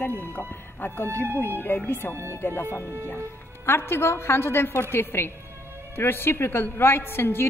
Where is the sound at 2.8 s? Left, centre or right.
Right.